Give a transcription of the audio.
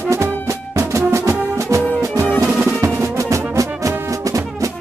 (no speech)